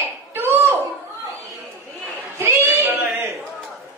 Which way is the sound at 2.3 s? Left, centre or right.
Right.